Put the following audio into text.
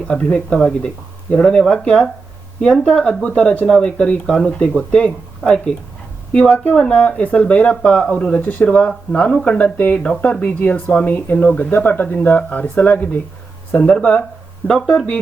ಅಭಿವ್ಯಕ್ತವಾಗಿದೆ. ಎರಡನೇ ವಾಕ್ಯ, ಎಂಥ ಅದ್ಭುತ ರಚನಾ ವೈಖರಿ ಕಾಣುತ್ತೆ ಗೊತ್ತೇ? ಆಯ್ಕೆ. ಈ ವಾಕ್ಯವನ್ನು ಎಸ್.ಎಲ್. ಭೈರಪ್ಪ ಅವರು ರಚಿಸಿರುವ ನಾನು ಕಂಡಂತೆ ಡಾಕ್ಟರ್ BGL ಸ್ವಾಮಿ ಎನ್ನುವ ಗದ್ಯಪಾಠದಿಂದ ಆರಿಸಲಾಗಿದೆ. ಸಂದರ್ಭ: ಡಾಕ್ಟರ್ ಬಿ.